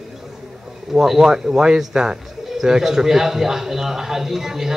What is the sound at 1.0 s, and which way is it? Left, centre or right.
Speech, centre.